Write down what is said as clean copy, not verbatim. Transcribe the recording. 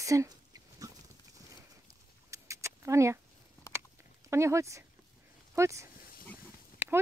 Denn? Ronja. Ronja, hol's. Hol's.